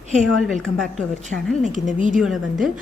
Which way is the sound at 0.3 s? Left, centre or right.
Centre.